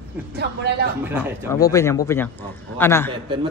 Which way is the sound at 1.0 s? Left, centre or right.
Centre.